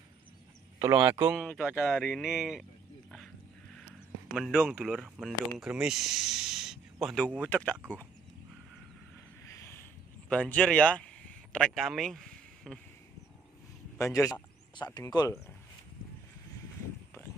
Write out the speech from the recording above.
Tulungagung cuaca hari ini mendung, dulur, mendung gremis. Wah, nduk cakku. Banjir ya trek kami. Banjir sak dengkul.